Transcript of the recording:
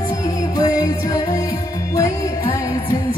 几回醉，为爱曾。